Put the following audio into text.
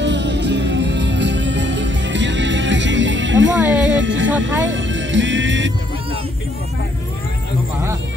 Muaj tsis tshua Thaib.